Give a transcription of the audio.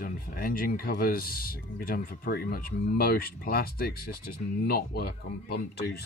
Done for engine covers, it can be done for pretty much most plastics. This does not work on Pump 2